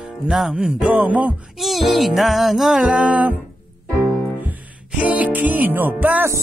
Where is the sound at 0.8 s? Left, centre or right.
Right.